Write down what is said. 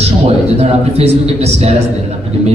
সময় যে ধরেন আপনি ফেসবুকে একটা স্ট্যাটাস দিলেন, আপনাকে।